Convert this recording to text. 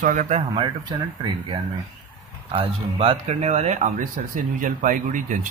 स्वागत है हमारे YouTube channel train ज्ञान में। आज हम बात करने वाले हैं अमृतसर से न्यू जलपाईगुड़ी।